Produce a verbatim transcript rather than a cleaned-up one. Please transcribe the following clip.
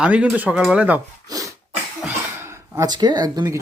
আমি কিন্তু সকালবেলায় দাও আজকে একদমই কিছু।